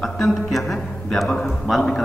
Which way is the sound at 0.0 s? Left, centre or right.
Centre.